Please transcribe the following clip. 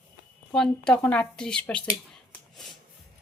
তখন 38%।